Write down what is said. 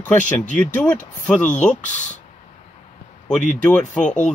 Question, do you do it for the looks or do you do it for all